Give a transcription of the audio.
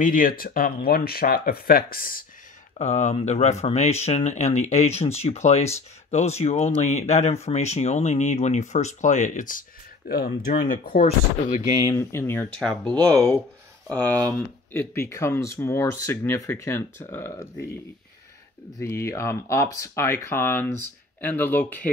Immediate one-shot effects, the Reformation and the agents you place, that information you only need when you first play it. It's during the course of the game in your tableau, it becomes more significant, the ops icons and the location.